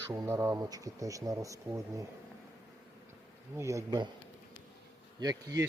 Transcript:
На рамочки теж на розплодні. Ну, якби, як є.